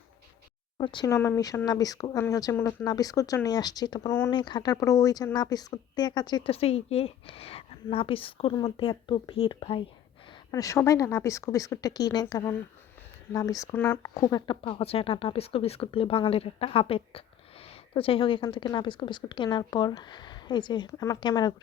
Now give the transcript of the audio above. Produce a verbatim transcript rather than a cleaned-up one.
ছিল আমার mission Nabisco. আমি হচ্ছে মূলত নাবিস্কোর জন্যই আসছি। তারপর অনেক হাঁটার পর ওই যে নাবিস্কো দেখা যাইতেছে, ইয়ে নাবিস্কোর মধ্যে এত ভিড় ভাই, মানে সবাই না নাবিস্কো বিস্কুটটা কিনে, কারণ নাবিস্কো না খুব একটা পাওয়া যায় না। নাবিস্কো বিস্কুটগুলো বাঙালির একটা আবেগ। তো যাই হোক, এখান থেকে নাবিস্কো বিস্কুট কেনার পর এই যে আমার ক্যামেরা।